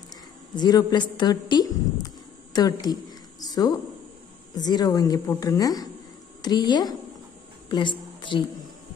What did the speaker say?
0 plus 30 30. So 0 இங்கே போட்டுருங்க, 3 plus 3.